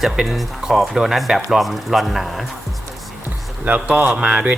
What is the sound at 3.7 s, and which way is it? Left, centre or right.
Speech, centre.